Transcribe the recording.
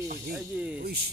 Anjing. Wih.